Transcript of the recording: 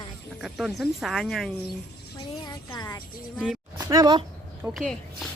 แล้วก็ต้นซ้ำสาใหญ่ วันนี้อากาศดีมาก ดีมาบ่โอเค